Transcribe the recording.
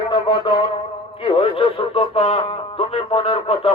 বদন, কি হয়েছে সুতপা? তুমি মনের কথা।